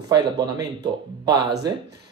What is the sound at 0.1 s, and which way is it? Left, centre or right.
Speech, centre.